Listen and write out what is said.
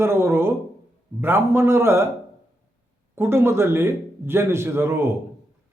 ಅವರು ಬ್ರಾಹ್ಮಣರ ಕುಟುಂಬದಲ್ಲಿ ಜನಿಸಿದರು.